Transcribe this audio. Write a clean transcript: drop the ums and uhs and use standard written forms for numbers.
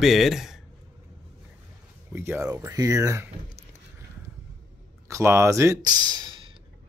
Bed we got over here. Closet.